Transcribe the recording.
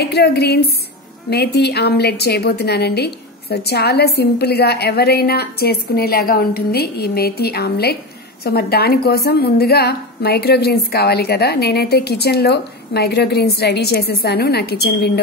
Microgreens methi omelette చేయబోతున్నానండి. So చాలా simple గా ఎవరైనా చేసుకునేలాగా ఉంటుంది ఈ మేతి ఆమ్లెట్. సో మరి దానికోసం ముందుగా మైక్రోగ్రీన్స్ కావాలి కదా. నేనైతే కిచెన్ లో మైక్రోగ్రీన్స్ రెడీ చేసేసాను నా కిచెన్ విండో.